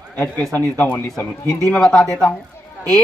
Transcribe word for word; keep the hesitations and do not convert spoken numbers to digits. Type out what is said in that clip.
Education is the only solution. Hindi में बता देता हूँ।